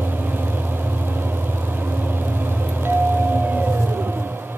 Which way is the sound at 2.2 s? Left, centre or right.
Right.